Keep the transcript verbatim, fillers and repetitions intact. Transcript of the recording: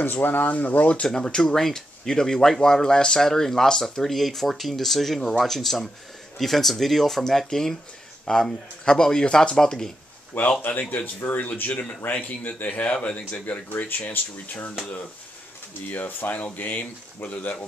Went on the road to number two ranked U W Whitewater last Saturday and lost a thirty-eight fourteen decision. We're watching some defensive video from that game. Um, how about your thoughts about the game? Well, I think that's very legitimate ranking that they have. I think they've got a great chance to return to the, the uh, final game, whether that will